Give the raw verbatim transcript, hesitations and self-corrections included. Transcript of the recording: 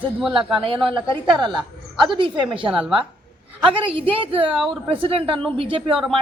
ಸಿದ್ಮುಲ್ಲಾ ಖಾನ ಏನೋ ಎಲ್ಲ ಕರೀತಾರಲ್ಲ, ಅದು ಡಿಫೇಮೇಷನ್ ಅಲ್ವಾ? ಹಾಗಾದ್ರೆ ಇದೇ ಅವರು ಪ್ರೆಸಿಡೆಂಟ್ ಅನ್ನು ಬಿಜೆಪಿ ಅವರು.